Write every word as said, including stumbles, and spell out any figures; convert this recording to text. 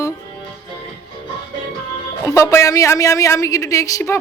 পাপাই, আমি আমি আমি আমি কিন্তু দেখছি।